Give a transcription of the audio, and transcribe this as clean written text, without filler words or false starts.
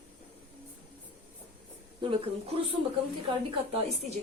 Dur bakalım kurusun bakalım, tekrar bir kat daha isteyecek.